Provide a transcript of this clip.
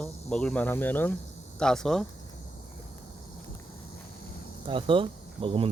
먹을만 하면은 따서 먹으면.